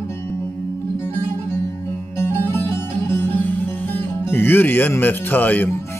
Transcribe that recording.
Yürüyen meftayım.